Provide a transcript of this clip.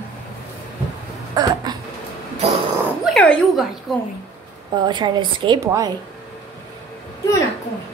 Where are you guys going? Trying to escape? Why? You're not going.